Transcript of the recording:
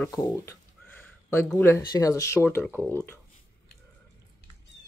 Coat. Like Gula, she has a shorter coat.